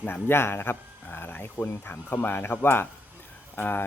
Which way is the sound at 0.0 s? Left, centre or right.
Left.